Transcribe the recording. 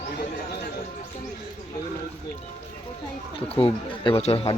তো খুব এবছর হাট।